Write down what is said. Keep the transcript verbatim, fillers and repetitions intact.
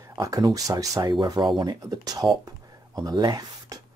I can also say whether I want it at the top, on the left,